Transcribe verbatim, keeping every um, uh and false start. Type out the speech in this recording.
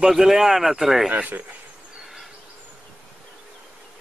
Delle anatre. Eh sì.